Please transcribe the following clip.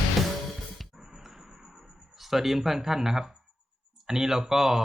สวัสดีเพื่อนท่านนะครับ อันนี้เราก็